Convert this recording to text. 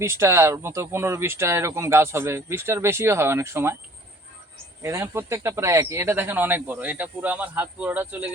20টার মতো, 15-20টা এরকম গাছ হবে, 20টার বেশিও হয় অনেক সময়। এই দেখেন প্রত্যেকটা প্রায় একই। এটা দেখেন অনেক বড়, এটা পুরো আমার হাত পুরোটা চলে।